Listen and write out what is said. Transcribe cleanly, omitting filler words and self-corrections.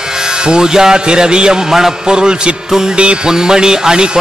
பூஜா திரவியம் மணப்பொருள் சிற்றுண்டி பொன்மணி அணி.